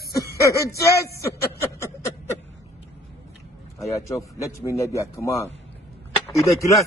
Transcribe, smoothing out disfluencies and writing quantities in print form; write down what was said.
Yes. Aya chof, let me nebi, come on. You dey craze.